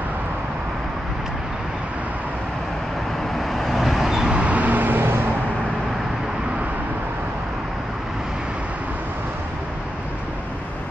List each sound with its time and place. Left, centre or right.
3.4 s vehicle: centre
4.4 s vehicle: right